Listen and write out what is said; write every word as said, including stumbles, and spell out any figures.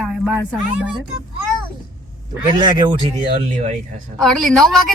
આવે બાર સાડા બારે. તું કેટલા વાગે ઉઠી હતી? અર્લી વાળી થશે. અર્લી નવ વાગે.